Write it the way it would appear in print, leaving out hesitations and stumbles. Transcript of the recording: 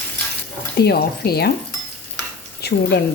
തീ ഓഫ് ചെയ്യാം. ചൂടുണ്ട്.